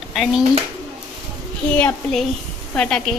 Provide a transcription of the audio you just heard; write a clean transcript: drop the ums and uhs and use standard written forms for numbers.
आणि हे आपले फटाके.